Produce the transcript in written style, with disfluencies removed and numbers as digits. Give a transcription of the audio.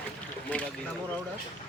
মোরা।